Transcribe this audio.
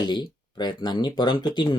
प्रयत्नांनी, परंतु ती.